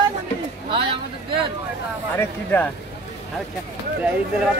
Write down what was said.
আরে কিডা?